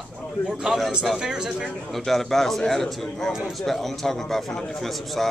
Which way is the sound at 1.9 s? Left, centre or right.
Centre.